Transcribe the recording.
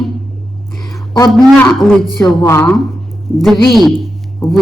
Одна лицьова, дві.